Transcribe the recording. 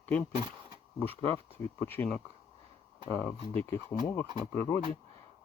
Кемпінг, бушкрафт, відпочинок в диких умовах на природі.